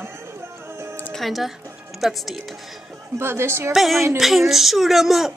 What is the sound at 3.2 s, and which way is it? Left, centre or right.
Speech, right.